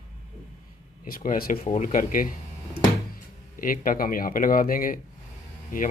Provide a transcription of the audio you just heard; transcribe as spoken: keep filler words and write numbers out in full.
इसको ऐसे फोल्ड करके एक टक हम यहाँ पे लगा देंगे। ये।